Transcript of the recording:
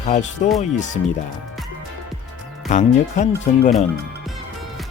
할 수도 있습니다. 강력한 증거는.